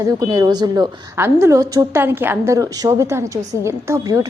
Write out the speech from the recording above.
చదువుకునే రోజుల్లో అందులో చూడటానికి అందరూ శోభితాని చూసి ఎంతో బ్యూటిఫుల్.